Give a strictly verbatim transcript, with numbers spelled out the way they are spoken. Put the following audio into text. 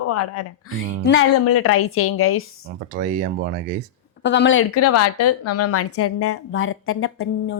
പാടാനാ. എന്നാലും നമ്മൾ ട്രൈ ചെയ്യും ഗൈസ്. അപ്പൊ ട്രൈ ചെയ്യാൻ പോവാണ് ഗൈസ്. അപ്പൊ നമ്മൾ എടുക്കുന്ന പാട്ട് നമ്മൾ മണിച്ചേട്ടന്റെ വരത്തന്റെ പെണ്ണു.